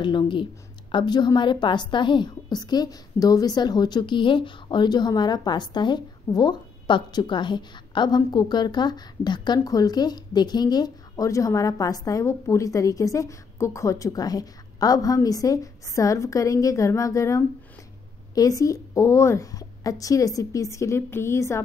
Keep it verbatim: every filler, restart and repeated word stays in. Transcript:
लूँगी। अब जो हमारे पास्ता है उसके दो विसल हो चुकी है और जो हमारा पास्ता है वो पक चुका है। अब हम कुकर का ढक्कन खोल के देखेंगे और जो हमारा पास्ता है वो पूरी तरीके से कुक हो चुका है। अब हम इसे सर्व करेंगे गर्मा गर्म। ऐसी और अच्छी रेसिपीज़ के लिए प्लीज़ आप।